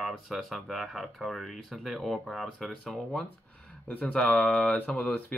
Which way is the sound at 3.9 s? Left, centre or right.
Left.